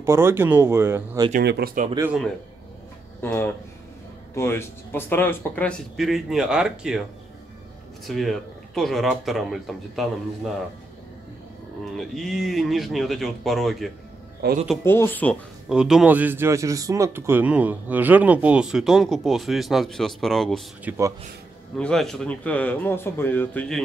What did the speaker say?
Пороги новые, а эти у меня просто обрезанные. То есть постараюсь покрасить передние арки в цвет, тоже раптором или там титаном, не знаю. И нижние вот эти вот пороги. А вот эту полосу, думал здесь сделать рисунок такой, ну, жирную полосу и тонкую полосу. Здесь надпись Аспарагус, типа, ну, не знаю, что-то никто, ну, особо эту идею.